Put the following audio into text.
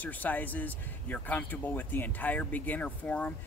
Exercises, you're comfortable with the entire beginner form.